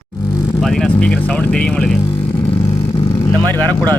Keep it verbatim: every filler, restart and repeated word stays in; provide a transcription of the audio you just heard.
பார்த்தீங்கன்னா speaker sound தெரியும் உங்களுக்கு. இந்த மாதிரி வரக்கூடாது.